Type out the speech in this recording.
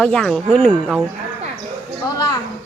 ย่างหื้อนึ่งเอา เอาล่าง